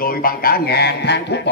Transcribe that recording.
Cười bằng cả ngàn thang thuốc.